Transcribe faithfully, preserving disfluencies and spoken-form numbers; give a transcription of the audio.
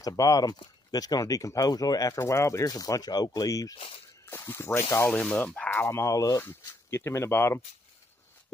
The bottom that's gonna decompose after a while, but here's a bunch of oak leaves. You can rake all them up and pile them all up and get them in the bottom.